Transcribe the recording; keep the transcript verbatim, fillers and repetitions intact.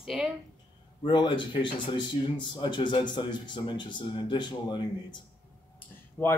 Do. We're all education studies students. I chose Ed Studies because I'm interested in additional learning needs. Why?